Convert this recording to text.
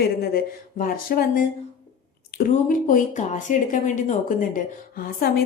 വരുന്നത്. വർഷ വന്ന് റൂമിൽ പോയി കാശ് എടുക്കാൻ വേണ്ടി നോക്കുന്നുണ്ട്. ആ സമയത്ത്.